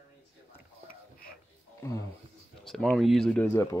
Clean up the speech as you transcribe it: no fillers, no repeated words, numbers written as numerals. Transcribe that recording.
So Mommy usually does that part.